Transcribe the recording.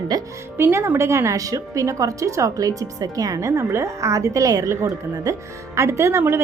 പിന്നെ നമ്മുടെ ഗനാഷും പിന്നെ കുറച്ച് ചോക്ലേറ്റ് ചിപ്സൊക്കെയാണ് നമ്മൾ ആദ്യത്തെ ലെയറിൽ കൊടുക്കുന്നത്. അടുത്തത് നമ്മൾ